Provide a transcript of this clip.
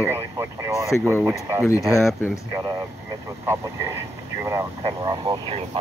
Figure out what really happened. Got a miss with complications. Juvenile 10 Rockwell Street.